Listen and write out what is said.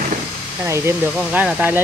Cái này thêm được con cái là tay.